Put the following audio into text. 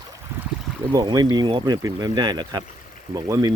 แล้วบอกไม่มีงบเนี่ยเป็นไปไม่ได้หรอกครับ บอกว่าไม่